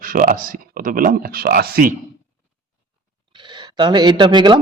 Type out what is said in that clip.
180। কত পেলাম? 180। তাহলে এটা পেয়ে গেলাম।